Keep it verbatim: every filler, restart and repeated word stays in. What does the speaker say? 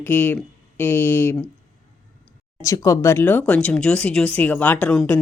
ఈ పచ్చి కొబ్బరిలో కొంచెం జ్యూసీ జ్యూసీగా వాటర్ ఉంటుంది.